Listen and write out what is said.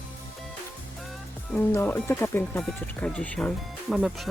No i taka piękna wycieczka dzisiaj. Mamy